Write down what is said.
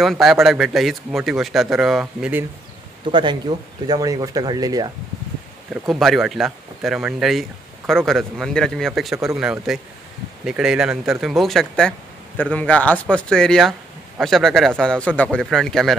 येऊन पाया पडाक भेटला हीच मोठी गोष्ट आहे. तर मिलिंद, तुका thank you, तुझ्यामुळे ही गोष्ट घडलेली आहे. तर खूप भारी वाटला. तर मंडळी, खरोखरच मंदिराची मी अपेक्षा करूक नाही होते. इकडे येल्यानंतर तुम्ही बघू शकताय, तर तुमका आसपासचो एरिया अशा प्रकारे असा असोच दाखवते फ्रंट कॅमेरा.